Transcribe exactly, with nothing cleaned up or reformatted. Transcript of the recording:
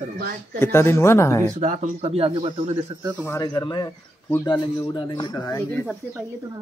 कितना दिन हुआ ना है? सुधार तुमको कभी आगे बढ़ते हुए देख सकते हो, तुम्हारे घर में फूट डालेंगे, वो डालेंगे, चढ़ाएंगे। सबसे पहले तो।